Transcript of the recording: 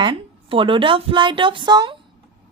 And follow the flight of song.